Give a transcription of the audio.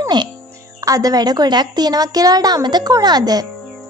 අද වැඩ ගොඩක් තියෙනවා කියලා ඔයාලට අමතක වුණාද?